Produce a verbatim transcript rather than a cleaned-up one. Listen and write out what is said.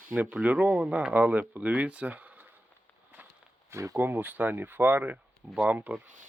Не полірована, але подивіться, в якому стані фари, бампер.